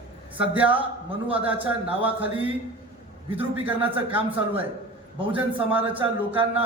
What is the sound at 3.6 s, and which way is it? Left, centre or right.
Speech, centre.